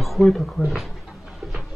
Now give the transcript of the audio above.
Хуй такой.